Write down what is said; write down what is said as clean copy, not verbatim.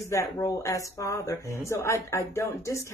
That role as father. So I don't discount.